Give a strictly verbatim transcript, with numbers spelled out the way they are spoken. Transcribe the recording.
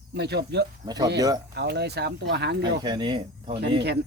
ไม่ชอบเยอะ ไม่ชอบเยอะ เอาเลยสามตัวหางเดียว ให้แค่นี้ เท่านี้ แข็ง